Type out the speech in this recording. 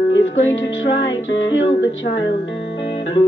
Is going to try to kill the child.